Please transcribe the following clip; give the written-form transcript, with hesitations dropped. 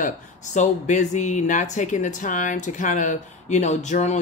So busy, not taking the time to kind of, you know, journal.